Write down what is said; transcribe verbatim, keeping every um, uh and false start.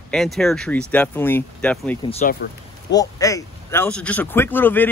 And territories definitely, definitely can suffer. Well, hey, that was just a quick little video.